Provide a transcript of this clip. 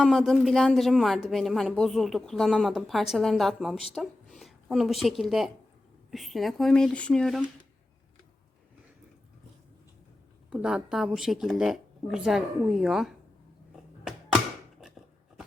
Kullanmadığım blenderım vardı benim. Hani bozuldu, kullanamadım. Parçalarını da atmamıştım. Onu bu şekilde üstüne koymayı düşünüyorum. Bu da hatta bu şekilde güzel uyuyor.